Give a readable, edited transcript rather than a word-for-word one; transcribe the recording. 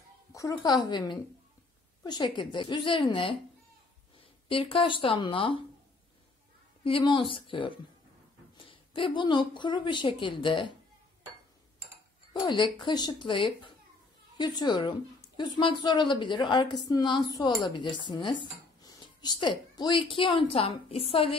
Kuru kahvemin bu şekilde üzerine birkaç damla limon sıkıyorum. Ve bunu kuru bir şekilde böyle kaşıklayıp yutuyorum. Yutmak zor olabilir. Arkasından su alabilirsiniz. İşte bu iki yöntem ishali.